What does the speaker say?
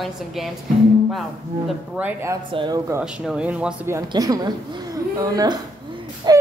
Playing some games. Wow, the bright outside. Oh gosh, no, Ian wants to be on camera. Oh no.